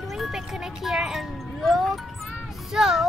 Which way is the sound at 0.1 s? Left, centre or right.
Centre.